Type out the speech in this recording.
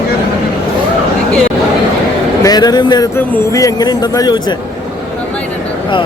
നേരറിയും നേരത്ത് മൂവി എങ്ങനെ ഉണ്ടെന്നാ ചോദിച്ചേ? ആ.